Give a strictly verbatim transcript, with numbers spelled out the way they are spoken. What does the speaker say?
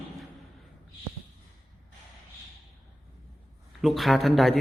ลูกค้าท่านใดที่